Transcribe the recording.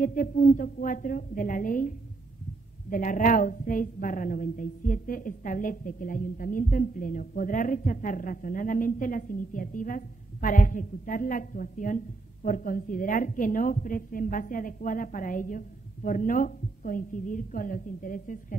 7.4 de la Ley de la RAO 6/97 establece que el Ayuntamiento en pleno podrá rechazar razonadamente las iniciativas para ejecutar la actuación por considerar que no ofrecen base adecuada para ello, por no coincidir con los intereses.